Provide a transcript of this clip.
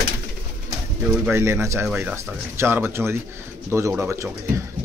जो भी भाई लेना चाहे भाई रास्ता करें। 4 बच्चों के जी, 2 जोड़ा बच्चों के जी।